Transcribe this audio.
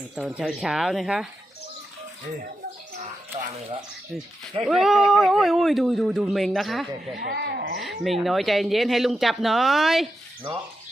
ตอนเช้าๆนะคะ โอ้ยโอ้ยโอ้ยดูดูดูเมงนะคะ เมงน้อยใจเย็นให้ลุงจับหน่อย เนาะ